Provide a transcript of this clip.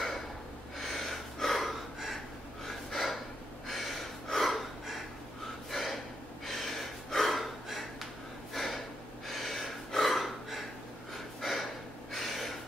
(no speech)